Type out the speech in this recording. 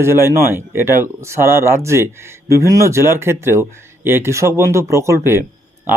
জেলায় নয়, এটা সারা রাজ্যে বিভিন্ন জেলার ক্ষেত্রেও এই কৃষক বন্ধু প্রকল্পে।